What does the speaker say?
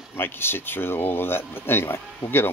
Make you sit through all of that, but anyway, we'll get on.